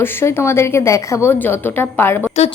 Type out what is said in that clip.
অবশ্যই তোমাদেরকে দেখাবো যতটা পারবো। তো।